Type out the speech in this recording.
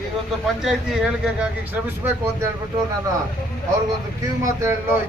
ಈ ಒಂದು ಪಂಚಾಯಿತಿ ಏಳಿಗೆಗಾಗಿ ಶ್ರಮಿಸಬೇಕು ಅಂತ ಹೇಳ್ಬಿಟ್ಟು ನಾನು ಅವ್ರಿಗೊಂದು ಕಿವಿ ಮಾತು ಹೇಳಲು.